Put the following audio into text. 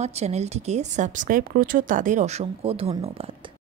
চ্যানেলটিকে সাবস্ক্রাইব করেছো তাদের অসংখ্য ধন্যবাদ।